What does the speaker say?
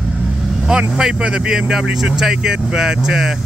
On paper, the BMW should take it, but